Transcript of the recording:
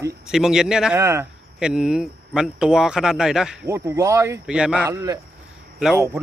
4 โมงเย็นเนี่ยนะ เห็นมันตัวขนาดไหนนะ โอ้ตัวใหญ่ ตัวใหญ่มาก แล้ว เอา